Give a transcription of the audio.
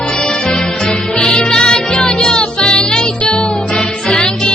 ဒီသာကြော့ကြော့ပန်လိုက်တော့စံကီ။